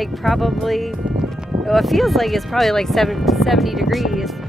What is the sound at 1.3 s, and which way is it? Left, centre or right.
Music, centre.